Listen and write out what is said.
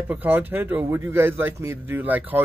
Of content, or would you guys like me to do like